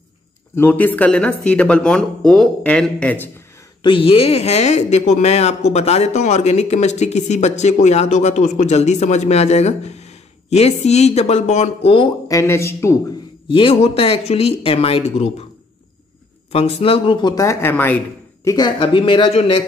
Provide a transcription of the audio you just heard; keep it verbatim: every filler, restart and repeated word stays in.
Notice कर लेना, C double bond O N H. तो ये है, देखो मैं आपको बता देता हूं, ऑर्गेनिक केमिस्ट्री किसी बच्चे को याद होगा तो उसको जल्दी समझ में आ जाएगा। ये C double bond O N H two, ये होता है actually amide group, functional group होता है एमाइड, ठीक है। अभी मेरा जो नेक्स्ट।